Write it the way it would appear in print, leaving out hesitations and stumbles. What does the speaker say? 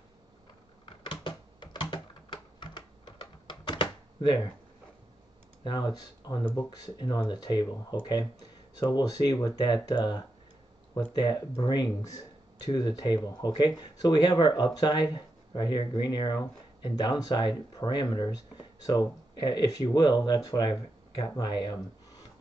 There. Now it's on the books and on the table, okay? So we'll see what that brings to the table, okay? So we have our upside right here, green arrow, and downside parameters. So if you will, that's what I've got my